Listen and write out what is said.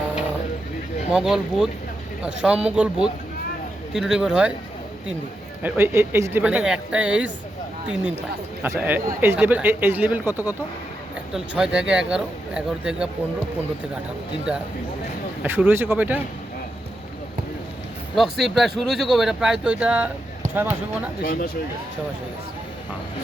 মঙ্গল বুধ আর সোম মঙ্গল বুধ 3 দিন হয়, 3 দিন। আর ওই এজ লেভেলটা? মানে একটা এইজ 3 দিন পায়। আচ্ছা, age level কত কত? একটা হলো 6 থেকে 11, 11 থেকে 15, 15 থেকে 18, তিনটা। আর শুরু হয়েছে কবে এটা? রক্সি প্রায় শুরু হয়েছে কবে? এটা প্রায় তো এটা 6 মাস হবো না? 6 মাস হয়ে গেছে। 6 মাস হয়ে গেছে।